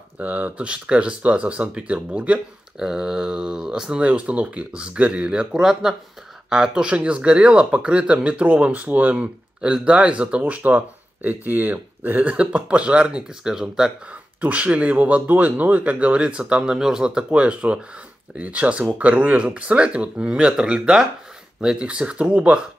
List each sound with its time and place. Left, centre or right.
0.2 s speech: right
2.8 s speech: centre
4.0 s speech: right
14.4 s speech: right